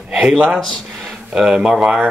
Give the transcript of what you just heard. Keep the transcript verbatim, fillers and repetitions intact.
Helaas. Uh, maar waar.